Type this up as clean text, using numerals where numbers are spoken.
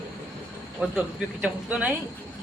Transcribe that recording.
ઓ તો રૂપિયો ખીચા મૂકતો નહીં.